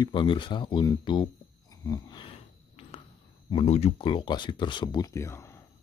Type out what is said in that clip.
Pemirsa, untuk menuju ke lokasi tersebut ya.